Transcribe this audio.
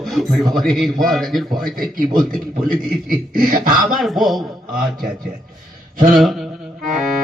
ওরে বাবা রে, মহারাজের ভয়তে কি বলতে কি বলে দিয়েছি। আমার বউ। আচ্ছা আচ্ছা, শোনো।